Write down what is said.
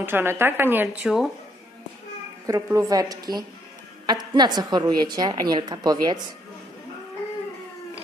Tak, Anielciu? Kroplóweczki. A na co chorujecie, Anielka, powiedz?